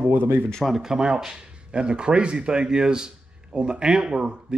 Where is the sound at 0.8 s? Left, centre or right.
Centre.